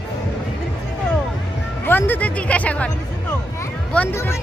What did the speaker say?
বন্ধুদের জিজ্ঞাসা কর, বন্ধুদের।